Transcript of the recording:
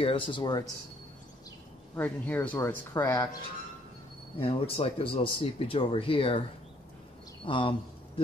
This is where it's, right in here is where it's cracked, and it looks like there's a little seepage over here.